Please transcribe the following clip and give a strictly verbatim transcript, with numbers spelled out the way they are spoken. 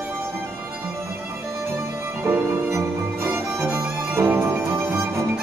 (no speech)